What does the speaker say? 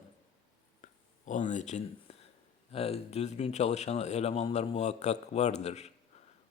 Onun için düzgün çalışan elemanlar muhakkak vardır.